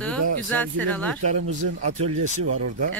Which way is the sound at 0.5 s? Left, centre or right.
Centre.